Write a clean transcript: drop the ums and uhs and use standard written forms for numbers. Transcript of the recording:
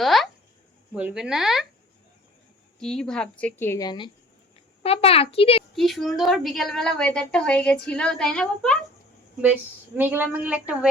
বলবে না, কি ভাবছে কে জানে। বাবা কি সুন্দর বিকেলবেলা ওয়েদারটা হয়ে গেছিল, তাই না বাবা? বেশ মেঘলা মেঘলা একটা।